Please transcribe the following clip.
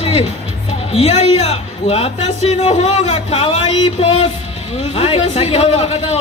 いやいや、私の方が可愛いポーズ。はい、先ほどの方を。